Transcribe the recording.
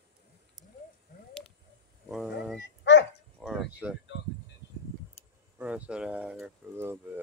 We're gonna sit out here for a little bit.